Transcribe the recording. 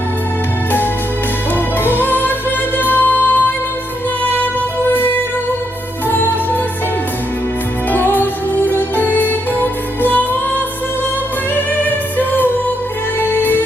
О Боже, дай нам з неба миру, в кожну сім'ю, в кожну родину, благослови всю Україну.